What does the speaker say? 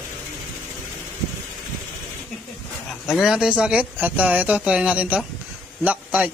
Tanggalin natin yung socket at ito, try natin to. Loctite.